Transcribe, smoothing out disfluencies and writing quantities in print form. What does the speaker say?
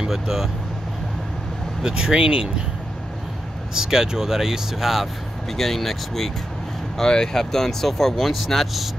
But the training schedule that I used to have beginning next week. I have done so far one snatch.